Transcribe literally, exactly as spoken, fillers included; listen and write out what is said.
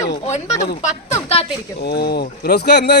ഒൻപതും പത്തും കാത്തിരിക്കും. ഓ, ഫിറോസ്ക, എന്താ?